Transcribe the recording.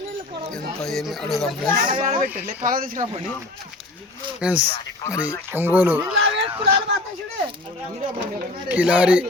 ఎంత ఏమి అడుగుదాం ఫ్రెండ్స్. ఫ్రెండ్స్, మరి ఒంగోలు కిలారి.